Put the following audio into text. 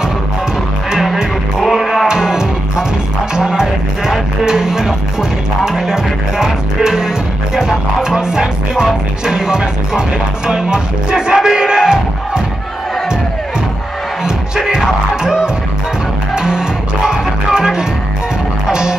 Yeah, you hold on. Satisfaction I every girl dream. Me love to put it on when them every last scream. I get a call from sexy one. She leave a message for me. She said, be there. She need a 1, 2. She want to do it again.